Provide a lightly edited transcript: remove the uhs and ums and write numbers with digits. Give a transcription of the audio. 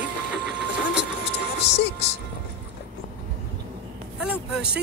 But I'm supposed to have 6. Hello, Percy.